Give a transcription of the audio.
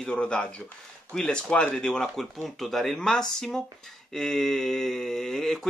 Rodaggio. Qui le squadre devono a quel punto dare il massimo e.